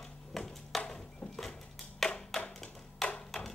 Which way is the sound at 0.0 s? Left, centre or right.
Centre.